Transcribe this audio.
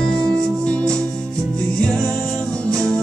Hayaan mo.